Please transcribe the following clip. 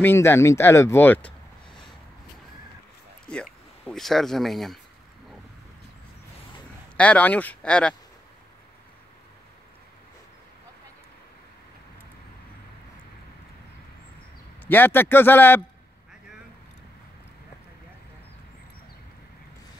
Minden, mint előbb volt. Ja, új szerzeményem. Erre, anyus, erre. Gyertek közelebb!